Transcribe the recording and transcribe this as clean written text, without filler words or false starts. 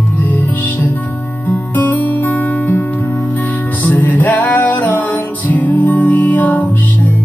This ship set out onto the ocean.